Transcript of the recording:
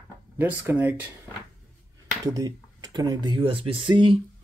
Let's connect the USB-C.